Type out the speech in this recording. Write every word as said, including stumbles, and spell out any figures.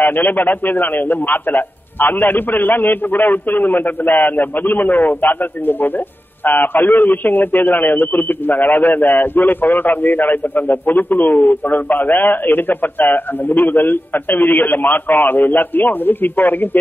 நிலைப்பாடா தேர்தல் ஆணையம் வந்து மாத்தல. அந்த அடிப்படையில் தான் நேற்று கூட உச்சநீதிமன்றத்துல அந்த பதில் மனு தாக்கல் செஞ்ச போது பல்வேறு விஷயங்களை தேர்தல் ஆணையம் வந்து குறிப்பிட்டிருந்தாங்க. அதாவது அந்த ஜூலை பதினொன்றாம் தேதி நடைபெற்ற அந்த பொதுக்குழு தொடர்பாக எடுக்கப்பட்ட அந்த முடிவுகள், சட்ட விதிகள்ல மாற்றம், அது எல்லாத்தையும் வந்து இப்போ வரைக்கும்.